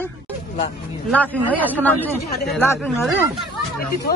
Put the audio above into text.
लाफिङ है, यसको नाम चाहिँ लाफिङ अरे।